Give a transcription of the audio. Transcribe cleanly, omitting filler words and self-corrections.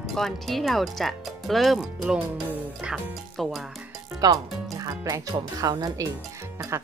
ก่อนที่เราจะเริ่มลงมือถักตัว กล่องนะคะแปลงโฉมเขานั่นเองนะคะ